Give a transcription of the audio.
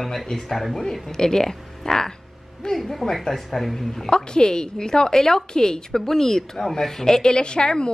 Esse cara é bonito, hein? Ele é. Ah. Vê como é que tá esse cara hoje em dia. Ok, ele é ok, tipo, é bonito. Não, Matthew Ele é charmoso.